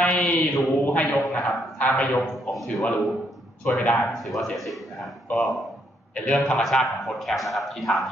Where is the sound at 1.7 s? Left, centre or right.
Left.